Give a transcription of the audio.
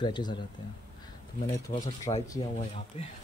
Scratches आ जाते हैं। तो मैंने थोड़ा सा ट्राई किया हुआ है यहाँ पे।